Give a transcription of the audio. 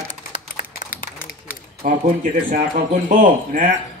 ขอบคุณกิตติศักดิ์ขอบคุณโบ้นะฮะ